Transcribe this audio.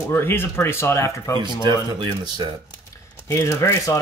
He's a pretty sought-after Pokemon. He's definitely in the set. He is a very sought